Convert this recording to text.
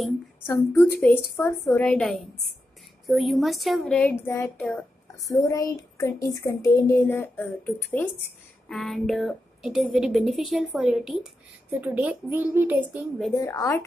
Some toothpaste for fluoride ions. So you must have read that fluoride is contained in the toothpaste and it is very beneficial for your teeth. So today we will be testing whether our